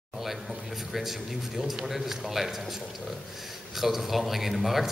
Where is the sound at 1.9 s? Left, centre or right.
Centre.